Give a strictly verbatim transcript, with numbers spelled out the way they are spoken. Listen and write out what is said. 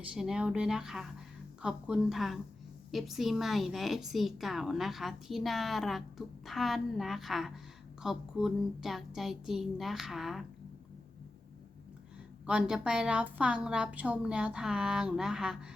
Channel ด้วยนะคะ ขอบคุณทาง FC ใหม่และ FC เก่านะคะ ที่น่ารักทุกท่านนะคะ ขอบคุณจากใจจริงนะคะ ก่อนจะไปรับฟังรับชมแนวทางนะคะ